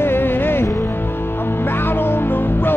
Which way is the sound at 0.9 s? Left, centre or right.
Left.